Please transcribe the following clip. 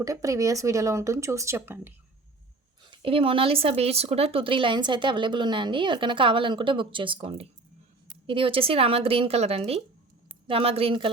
Previous వీడియోలో ఉంటుంది, చూసి చెప్పండి. ఇవి Mona Lisa beads కూడా 2-3 లైన్స్ అయితే అవైలబుల్ ఉన్నాయండి. ఎవరికైనా కావాలనుకుంటే బుక్ చేసుకోండి. ఇది వచ్చేసి రామా గ్రీన్ కలర్ అండి. Rama green colour.